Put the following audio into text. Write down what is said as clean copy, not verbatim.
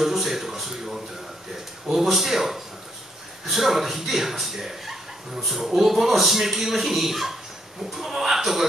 助成とかするよみたいなのがあって、応募してよってなったんですよ。それはまたひでえ話で、その応募の締め切りの日にもうブワーッと。